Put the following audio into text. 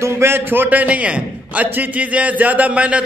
दुम्बे छोटे नहीं हैं, अच्छी चीजें हैं, ज्यादा मेहनत।